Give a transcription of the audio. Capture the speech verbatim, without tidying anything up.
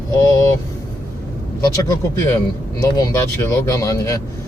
O dlaczego kupiłem nową Dacię Logan, a nie